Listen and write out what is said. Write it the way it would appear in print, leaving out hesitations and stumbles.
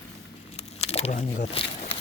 고라니가 다.